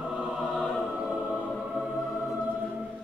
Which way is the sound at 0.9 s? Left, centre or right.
Right.